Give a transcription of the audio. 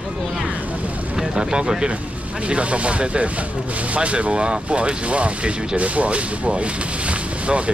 来包过紧来，你共全部底底，歹势无啊？不好意思，我加收一个，不好意思，不好意思，我。